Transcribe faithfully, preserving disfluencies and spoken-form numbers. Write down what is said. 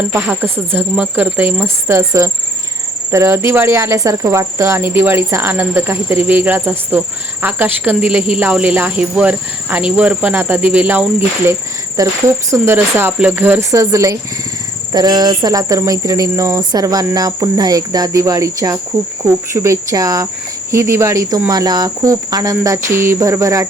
पहा कसं झगमग करतंय मस्त असं. तर दिवाळी आल्यासारखं वाटतं आणि दिवाळीचा आनंद काहीतरी वेगळाच असतो. आकाशकंदीलही लावलेला आहे वर आणि वर पण आता दिवे लावून घेतले. तर खूप सुंदर असं आपलं घर सजलंय. तर चला तर मैत्रिणींनो, सर्वांना पुन्हा एकदा दिवाळीच्या खूप खूप शुभेच्छा. ही दिवाळी तुम्हाला खूप आनंदाची, भरभराट.